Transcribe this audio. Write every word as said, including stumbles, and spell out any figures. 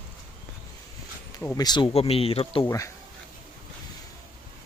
โอ้มิซูก็มีรถตู้นะ